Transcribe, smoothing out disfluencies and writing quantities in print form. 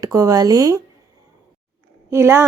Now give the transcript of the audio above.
పెట్టుకోవాలి. ఇలా.